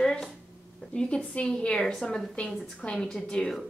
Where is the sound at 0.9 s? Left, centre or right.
Left.